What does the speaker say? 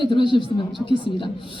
들어주셨으면 좋겠습니다.